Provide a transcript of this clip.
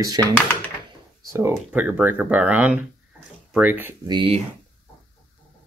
Change. So put your breaker bar on, break the